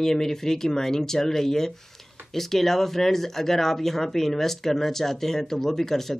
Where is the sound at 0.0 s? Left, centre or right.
Centre.